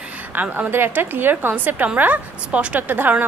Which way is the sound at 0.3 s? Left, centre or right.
Right.